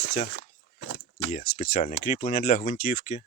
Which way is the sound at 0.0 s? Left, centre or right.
Left.